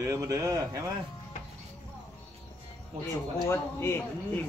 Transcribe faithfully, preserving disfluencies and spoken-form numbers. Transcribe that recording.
เด้อมาเด้อใช่ไหม Ê, ê, ê.